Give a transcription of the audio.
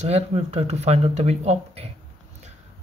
So here we will try to find out the value of a.